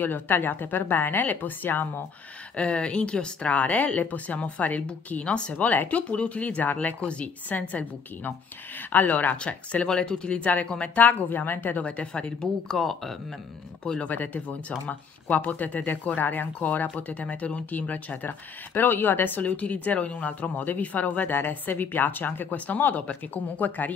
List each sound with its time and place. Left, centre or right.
0.0 s a woman's voice: left
2.5 s speech: left
5.2 s speech: left
5.7 s speech: left
7.4 s speech: left
9.4 s speech: left
11.0 s speech: left
11.8 s speech: left; by 13.1 s centre
14.0 s speech: left
16.2 s speech: left
16.5 s speech: left
19.4 s speech: left
22.9 s speech: left